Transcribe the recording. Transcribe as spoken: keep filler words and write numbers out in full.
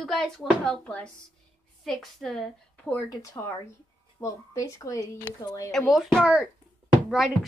You guys will help us fix the poor guitar. Well, basically the ukulele. And we'll start writing.